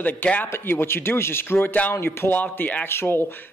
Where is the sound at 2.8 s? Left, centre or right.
Left.